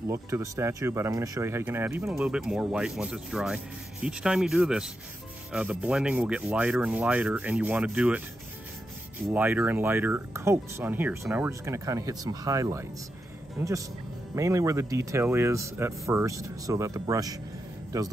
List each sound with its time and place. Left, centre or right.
0.1 s speech: centre
9.3 s speech: centre